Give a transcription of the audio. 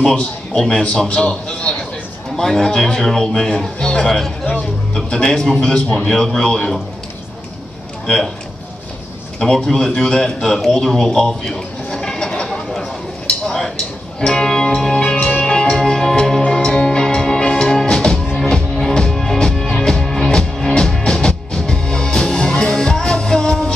Most old man song, so. Yeah, James, you're an old man. All right. The dance move for this one, you gotta look real old. Yeah. The more people that do that, the older we'll all feel. All right.